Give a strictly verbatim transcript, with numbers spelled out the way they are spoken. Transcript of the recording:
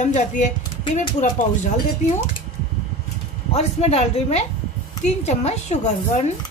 जम जाती है। ये मैं पूरा पाउच डाल देती हूँ और इसमें डाल रही हूँ मैं तीन चम्मच शुगर, वन।